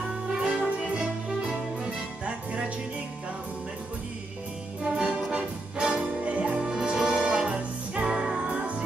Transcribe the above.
Tak radši nikam nechodím, jak mi zoufale.